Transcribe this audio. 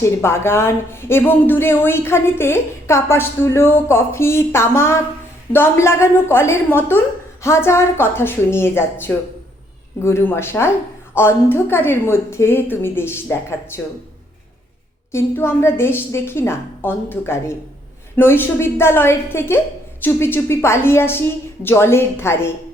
বাগান এবং দূরে ওইখানেতে কাপাস তুলো, কফি, তামাক, দম লাগানো কলের মতন হাজার কথা শুনিয়ে যাচ্ছ। গুরুমশাই, অন্ধকারের মধ্যে তুমি দেশ দেখাচ্ছ, কিন্তু আমরা দেশ দেখি না অন্ধকারে। নৈশ বিদ্যালয়ের থেকে চুপি চুপি পালিয়ে আসি জলের ধারে।